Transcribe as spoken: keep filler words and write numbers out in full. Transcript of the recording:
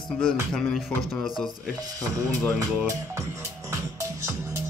Willen, ich kann mir nicht vorstellen, dass das echtes Carbon sein soll.